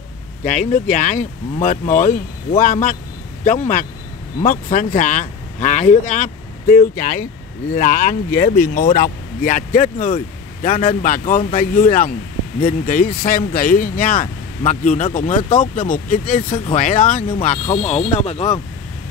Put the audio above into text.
Chảy nước giải, mệt mỏi, hoa mắt, chóng mặt, mất phản xạ, hạ huyết áp, tiêu chảy là ăn dễ bị ngộ độc và chết người. Cho nên bà con ta vui lòng nhìn kỹ xem kỹ nha. Mặc dù nó cũng tốt cho một ít ít sức khỏe đó, nhưng mà không ổn đâu bà con.